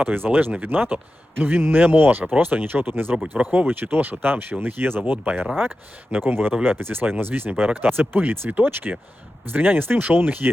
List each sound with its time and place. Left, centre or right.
0.0 s speech: right
3.3 s speech: right
5.1 s speech: right
6.1 s speech: right